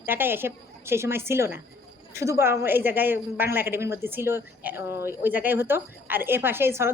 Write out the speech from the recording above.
টাকায় এসে সেই সময় ছিল না, শুধু এই জায়গায় বাংলা একাডেমির মধ্যে ছিল, ওই জায়গায় হতো। আর এ পাশে।